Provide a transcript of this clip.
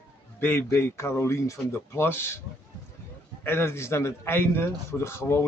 BB Carolien van der Plas. En dat is dan het einde voor de gewone.